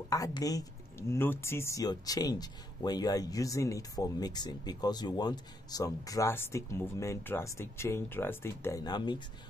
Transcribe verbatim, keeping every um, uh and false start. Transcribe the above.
Hardly notice your change when you are using it for mixing, because you want some drastic movement, drastic change, drastic dynamics.